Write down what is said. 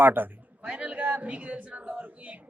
అది. ఫైనల్ గా మీకు తెలిసినంత వరకు ఈ